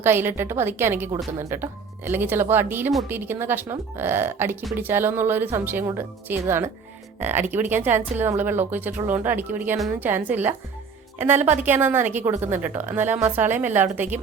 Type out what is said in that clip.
കയ്യിലിട്ടിട്ട് പതുക്കെ അനക്കി കൊടുക്കുന്നുണ്ട് കേട്ടോ. അല്ലെങ്കിൽ ചിലപ്പോൾ അടിയിൽ മുട്ടിയിരിക്കുന്ന കഷ്ണം അടുക്കി പിടിച്ചാലോ എന്നുള്ളൊരു സംശയം കൊണ്ട് ചെയ്തതാണ്. അടുക്കി പിടിക്കാൻ ചാൻസ് ഇല്ല, നമ്മൾ വെള്ളമൊക്കെ വെച്ചിട്ടുള്ളതുകൊണ്ട് അടുക്കി പിടിക്കാനൊന്നും ചാൻസ് ഇല്ല. എന്നാലും പതുക്കെ അനക്കി കൊടുക്കുന്നുണ്ട് കേട്ടോ. എന്നാലും ആ മസാലയും എല്ലായിടത്തേക്കും.